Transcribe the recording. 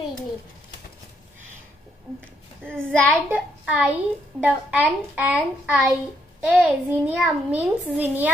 Zinnia. Zinnia means zinnia.